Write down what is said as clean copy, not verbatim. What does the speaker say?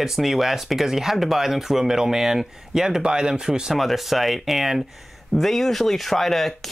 Kits in the US because you have to buy them through a middleman, you have to buy them through some other site, and they usually try to